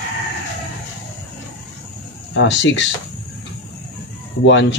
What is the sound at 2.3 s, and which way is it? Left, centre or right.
Speech, left.